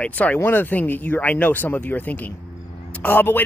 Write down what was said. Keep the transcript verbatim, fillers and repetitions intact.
Right, sorry, one other thing that you, I know some of you are thinking, oh, but wait.